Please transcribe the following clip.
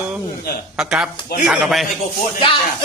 พักกับ กัดเข้าไป ไมโครโฟนเนี่ย